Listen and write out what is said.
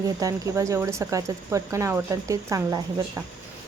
घेता किंवा जेवढं सकाळचं पटकन आवरतात तेच चांगलं आहे बरं का.